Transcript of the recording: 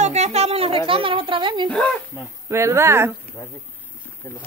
Que ya estamos en las recámaras otra vez, mira. ¿Verdad?